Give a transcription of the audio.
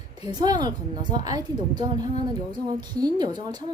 대서양을 건너서 아이티 농장을 향하는 여정을 긴 여정을.